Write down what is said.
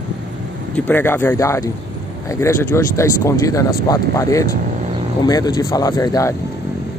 De pregar a verdade. A igreja de hoje está escondida nas quatro paredes, com medo de falar a verdade.